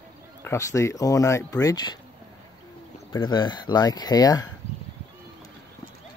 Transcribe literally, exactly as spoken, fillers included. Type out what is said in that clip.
Across the ornate bridge, bit of a lake here.